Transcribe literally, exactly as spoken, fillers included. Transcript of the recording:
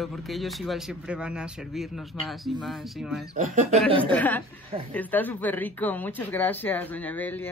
Porque ellos igual siempre van a servirnos más y más y más. Pero está, está súper rico. Muchas gracias, doña Belia.